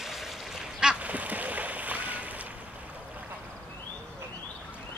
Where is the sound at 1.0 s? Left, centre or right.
Right.